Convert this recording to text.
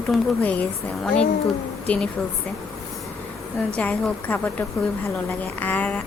টুম্বুর হয়ে গেছে, অনেক দুধ টেনে ফেলছে। যাই হোক, খাবারটা খুবই ভালো লাগে। আর